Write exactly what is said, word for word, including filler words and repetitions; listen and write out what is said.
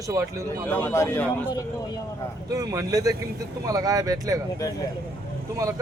कसे वाटले तुम्हाला? तुम्ही म्हणले त्या किमतीत तुम्हाला काय भेटले का तुम्हाला?